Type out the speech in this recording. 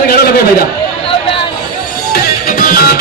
गाना लगो भैया।